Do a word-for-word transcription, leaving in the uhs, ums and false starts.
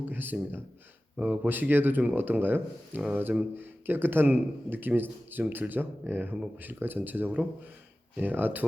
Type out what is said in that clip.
했습니다. 어, 보시기에도 좀 어떤가요? 어, 좀 깨끗한 느낌이 좀 들죠? 예, 한번 보실까요? 전체적으로. 예, 아트.